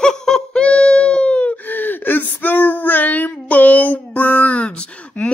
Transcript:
It's the rainbow birds.